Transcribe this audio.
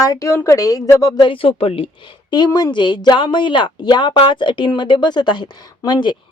RTOकडे एक जबाबदारी सोपवली, ती म्हणजे ज्या महिला या 5 अटींमध्ये बसत आहेत, म्हणजे.